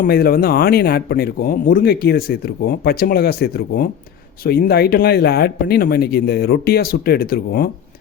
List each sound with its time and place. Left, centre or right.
0.0 s speech: left